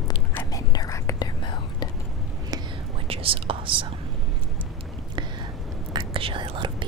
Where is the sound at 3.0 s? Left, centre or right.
Right.